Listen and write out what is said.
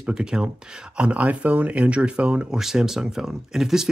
Account on iPhone, Android phone, or Samsung phone. And if this